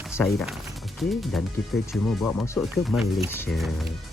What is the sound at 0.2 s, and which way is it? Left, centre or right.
Speech, centre.